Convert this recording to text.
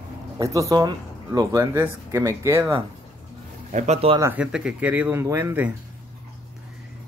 Estos son los duendes que me quedan. Hay para toda la gente que ha querido un duende.